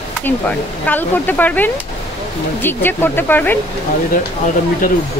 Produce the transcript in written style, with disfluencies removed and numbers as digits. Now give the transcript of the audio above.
তিন পার্ট কাল করতে পারবেন, জিগজ্যাগ করতে পারবেন। আর এটা আলাদা মিটারে উঠবে।